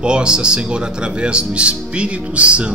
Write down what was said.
Possa, Senhor, através do Espírito Santo,